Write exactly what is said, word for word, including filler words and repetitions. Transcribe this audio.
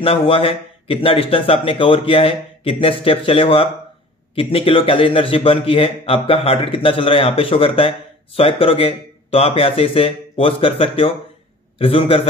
कितना हुआ है, कितना डिस्टेंस आपने कवर किया है, कितने स्टेप्स चले हो आप, कितनी kilo calorie energy burn की है, आपका हार्ट रेट कितना चल रहा है यहाँ पे शो करता है। स्वाइप करोगे तो आप यहाँ से इसे पॉज कर सकते हो, रिज्यूम कर सकते।